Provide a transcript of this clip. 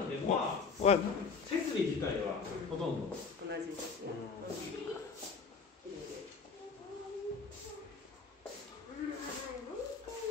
で、まあ、設備自体はほとんど同じですね。綺麗で。